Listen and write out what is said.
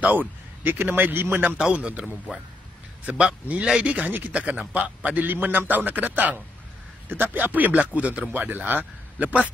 Tahun. Dia kena main 5-6 tahun, tuan-tuan dan puan. Sebab nilai dia hanya kita akan nampak pada 5-6 tahun akan datang. Tetapi apa yang berlaku, tuan-tuan dan puan, adalah lepas